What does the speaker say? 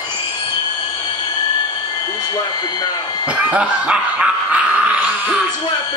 Who's laughing now? Who's laughing?